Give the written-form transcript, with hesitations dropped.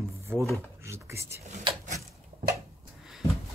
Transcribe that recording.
Воду, жидкость.